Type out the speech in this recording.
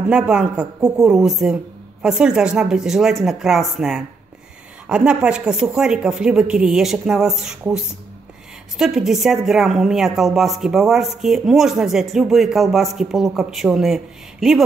Одна банка кукурузы. Фасоль должна быть желательно красная. Одна пачка сухариков, либо кириешек на ваш вкус. 150 грамм у меня колбаски баварские. Можно взять любые колбаски полукопченые, либо